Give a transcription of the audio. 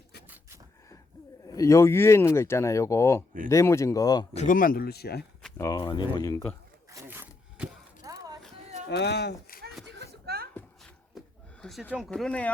요 위에 있는 거 있잖아요. 요거 네모진 거 그것만 누르시오. 아, 네모진 거. 아. 글씨 좀 그러네요.